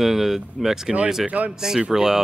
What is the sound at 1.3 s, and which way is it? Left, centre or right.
Speech, right.